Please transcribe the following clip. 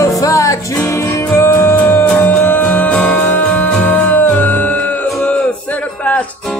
Factory Road,